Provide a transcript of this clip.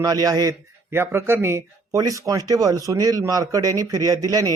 आली आहेत. या प्रकरणी पोलीस कॉन्स्टेबल सुनील मार्कड यांनी फिर्याद दिल्याने.